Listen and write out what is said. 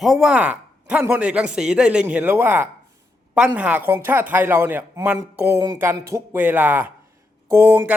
เพราะว่าท่านพลเอกรังสีได้เล็งเห็นแล้วว่า ปัญหาของชาติไทยเราเนี่ยมันโกงกันทุกเวลา โกงกัน